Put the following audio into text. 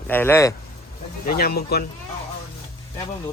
ได้เลย เดี๋ยวยำมึงก่อน แม่เพิ่งหนู